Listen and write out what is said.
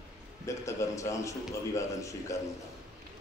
व्यक्त गर्न चाहन्छु। अभिवादन स्वीकार्नुहोला।